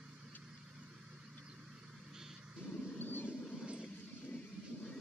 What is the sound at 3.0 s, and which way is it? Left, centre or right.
Vehicle, left.